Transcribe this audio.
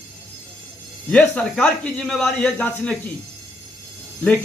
ये सरकार की जिम्मेवारी है जांचने की, लेकिन।